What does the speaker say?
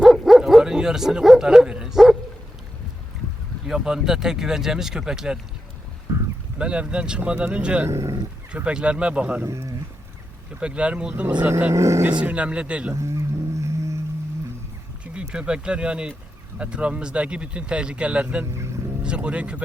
Davarın yarısını kurtlara veririz. Yabanda tek güvencemiz köpeklerdir. Ben evden çıkmadan önce köpeklerime bakarım. Köpeklerim oldu mu zaten gerisi önemli değil. Çünkü köpekler yani etrafımızdaki bütün tehlikelerden bizi koruyan köpek.